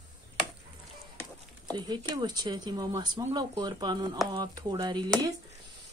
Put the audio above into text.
تُہۍ ہیٚکِو وٕچھِتھ، یِمو مَژھوانٛگلو کوٚر پَنُن آب تھوڑا رِلیٖز۔